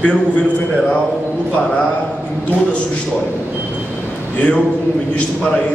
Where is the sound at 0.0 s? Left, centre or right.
Centre.